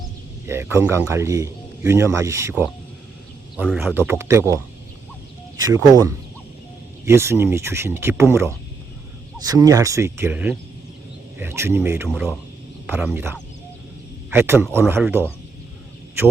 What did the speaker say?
예, 건강관리 유념하시고 오늘 하루도 복되고 즐거운 예수님이 주신 기쁨으로 승리할 수 있길 주님의 이름으로 바랍니다. 하여튼 오늘 하루도.